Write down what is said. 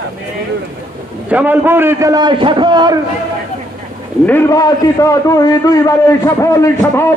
জামালপুর জেলা শাখার নির্বাচিত দুইবারের সফল সভাপতি।